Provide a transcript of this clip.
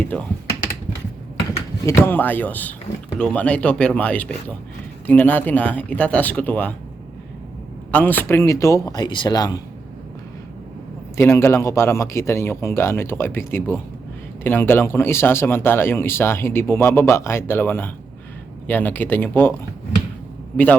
Dito. Ito ang maayos. Luma na ito pero maayos pa ito. Tingnan natin ha, itataas ko ito ha. Ang spring nito ay isa lang. Tinanggalan ko para makita ninyo kung gaano ito ka-epektibo. Tinanggalan ko ng isa, samantala yung isa hindi bumababa kahit dalawa na. Yan, nakita nyo po. Bitaw.